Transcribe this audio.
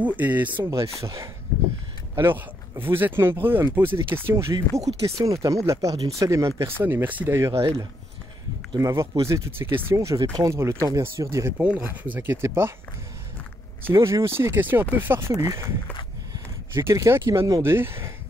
Et Sombreffe. Alors, vous êtes nombreux à me poser des questions. J'ai eu beaucoup de questions, notamment de la part d'une seule et même personne, et merci d'ailleurs à elle de m'avoir posé toutes ces questions. Je vais prendre le temps, bien sûr, d'y répondre, vous inquiétez pas. Sinon, j'ai eu aussi des questions un peu farfelues. J'ai quelqu'un qui m'a demandé.